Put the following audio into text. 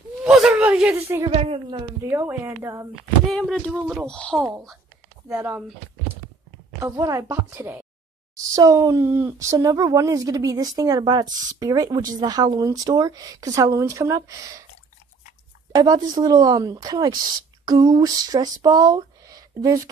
What's up, everybody? Here, this thing back with another video, and today I'm gonna do a little haul that of what I bought today. So number one is gonna be this thing that I bought at Spirit, which is the Halloween store, because Halloween's coming up. I bought this little kind of like goo stress ball. There's